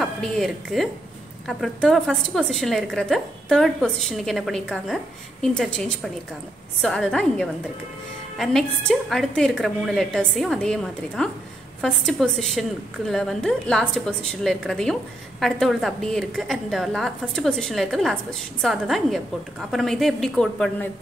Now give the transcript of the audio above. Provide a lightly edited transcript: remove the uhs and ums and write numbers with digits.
அப்படியே இருக்குது. அப்புறம் ஃபஸ்ட் பொசிஷனில் இருக்கிறத தேர்ட் பொசிஷனுக்கு என்ன பண்ணியிருக்காங்க? இன்டர்சேஞ்ச் பண்ணியிருக்காங்க. ஸோ அதுதான் இங்கே வந்திருக்கு. அண்ட் நெக்ஸ்ட்டு அடுத்து இருக்கிற மூணு லெட்டர்ஸையும் அதே மாதிரி தான். ஃபஸ்ட்டு பொசிஷனுக்குள்ள வந்து லாஸ்ட் பொசிஷனில் இருக்கிறதையும் அடுத்த உள்ளது அப்படியே இருக்குது. அண்ட் ஃபஸ்ட்டு பொசிஷனில் இருக்கிறது last position. So அதை தான் இங்கே போட்டிருக்கோம். அப்போ நம்ம இதை எப்படி கோட் பண்ணணும்?